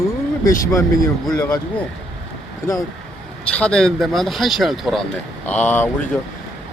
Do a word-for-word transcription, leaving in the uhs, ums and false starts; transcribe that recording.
몇십만 명이 몰려가지고 그냥 차 대는 데만 한 시간을 돌았네. 아, 우리 저.